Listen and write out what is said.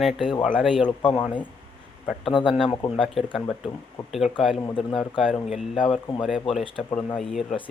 വളരെ എളുപ്പമാണ്, പെട്ടെന്ന് തന്നെ നമുക്ക് ഉണ്ടാക്കിയെടുക്കാൻ പറ്റും. കുട്ടികൾക്കായാലും മുതിർന്നവർക്കായാലും എല്ലാവർക്കും ഒരേപോലെ ഇഷ്ടപ്പെടുന്ന ഈ ഒരു റെസിപ്പി.